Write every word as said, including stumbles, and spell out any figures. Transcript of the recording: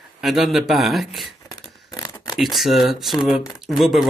And on the back, it's a sort of a rubber.